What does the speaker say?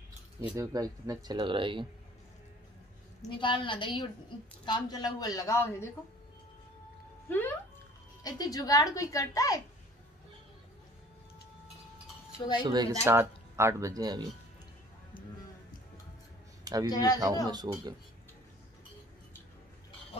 ये देखो गाइस कितना अच्छा लग रहा है ये। निकालना दे, काम चला हुआ लगाओ है देखो। इतने जुगाड़ कोई करता है? सुबह के 7-8 बजे अभी। अभी भी उठाऊँ मैं सो के।